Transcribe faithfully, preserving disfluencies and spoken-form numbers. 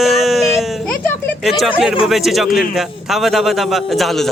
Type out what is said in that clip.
ए chocolate. ए chocolate, बुबेचे chocolate द्या. थांबा थांबा थांबा, झालं.